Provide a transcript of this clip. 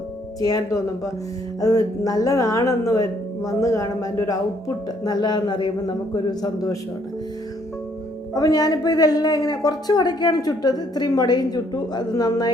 ചെയ്യാൻ തോന്നുമ്പോൾ അത് നല്ലതാണെന്ന് വന്ന് കാണുമ്പോൾ അതിന്റെ ഒരു ഔട്ട്പുട്ട് നല്ലതാണെന്നറിയുമ്പോൾ നമുക്കൊരു സന്തോഷമാണ്. അപ്പോൾ ഞാനിപ്പോൾ ഇതെല്ലാം ഇങ്ങനെ കുറച്ച് വടയ്ക്കാണ് ചുട്ടത്, ഇത്രയും വടയും ചുട്ടു. അത് നന്നായി.